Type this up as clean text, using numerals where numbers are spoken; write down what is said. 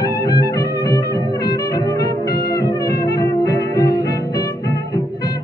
(no speech)